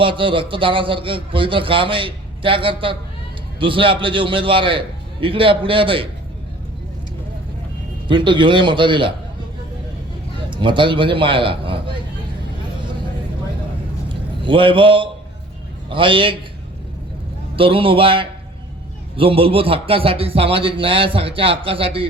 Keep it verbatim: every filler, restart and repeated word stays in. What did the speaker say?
रक्तदानासारखं पवित्र काम आहे, त्या करतात. दुसरे आपले जे उमेदवार आहे, इकडे या, पुढे आहे. पिंटू, घेऊन ये म्हातारीला. म्हातारी म्हणजे मायाला. हा, वैभव हा एक तरुण उभा आहे, जो मूलभूत हक्कासाठी, सामाजिक न्यायाच्या हक्कासाठी.